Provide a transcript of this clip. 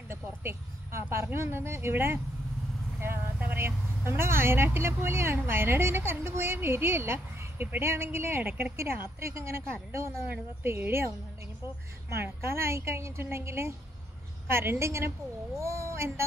ഉണ്ട് പുറത്തേ. പറഞ്ഞു വന്നത് ഇവിടെ എന്താ പറയുക, നമ്മുടെ വയനാട്ടിലെ പോലെയാണ്. വയനാട് പിന്നെ കറണ്ട് പോയാൽ വരികയല്ല. ഇവിടെയാണെങ്കിൽ ഇടയ്ക്കിടയ്ക്ക് രാത്രിയൊക്കെ ഇങ്ങനെ കറണ്ട് പോകുന്നത് കാണുമ്പോൾ പേടിയാവുന്നുണ്ട്. ഇനിയിപ്പോൾ മഴക്കാലമായി കഴിഞ്ഞിട്ടുണ്ടെങ്കിൽ കറണ്ട് ഇങ്ങനെ പോവോ എന്താ.